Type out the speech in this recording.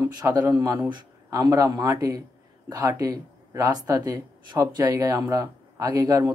সাধারণ মানুষ আমরা মাঠে ঘাটে রাস্তাতে সব জায়গায় আমরা আগেকার।